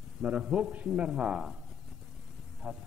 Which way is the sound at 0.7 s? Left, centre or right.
Right.